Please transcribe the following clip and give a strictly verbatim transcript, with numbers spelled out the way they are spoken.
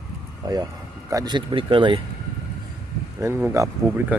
Aí, ó. Um bocado de gente brincando aí. Vendo num lugar público.